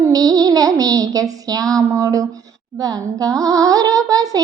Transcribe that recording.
నీలమేఘశ్యాముడు బంగారు.